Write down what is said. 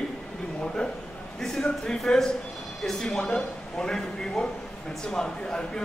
To the motor. This is a three-phase AC motor, 450 volt, maximum RPM.